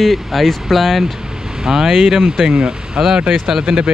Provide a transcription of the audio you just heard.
Ice plant 1000 തെങ്ങ്, അതാട്ടോ ഈ സ്ഥലത്തിന്റെ പേര്.